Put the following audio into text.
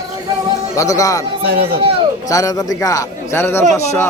কতক্ষণ? 4000 টাকা, 4500।